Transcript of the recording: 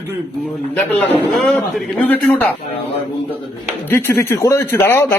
Lapel লাগাবো। News 18 ওটা দিচ্ছি দিচ্ছি, করে দিচ্ছি, দাঁড়াও।